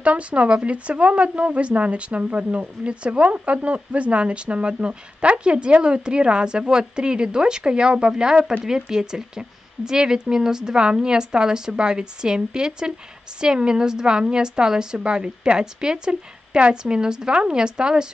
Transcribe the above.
Потом снова в лицевом одну, в изнаночном в одну, в лицевом одну, в изнаночном одну. Так я делаю 3 раза. Вот 3 рядочка я убавляю по 2 петельки. 9 минус 2 мне осталось убавить 7 петель, 7 минус 2 мне осталось убавить 5 петель, 5 минус 2 мне осталось